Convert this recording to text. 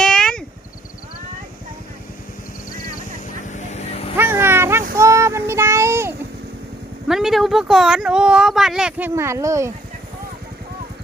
น ทั้งหาทั้งกอมันไม่ได้ มันมีแต่อุปกรณ์ โอ้ บาทแรกแหกหมานเลย